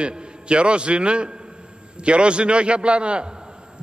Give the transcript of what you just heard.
Καιρός είναι όχι απλά να